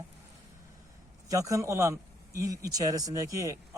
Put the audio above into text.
Yakın olan il içerisindeki.